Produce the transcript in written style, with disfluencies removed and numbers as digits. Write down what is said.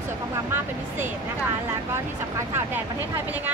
สวยความงามมากเป็นพิเศษนะคะ แล้วก็ที่สำคัญค่ะแดดประเทศไทยเป็นยังไง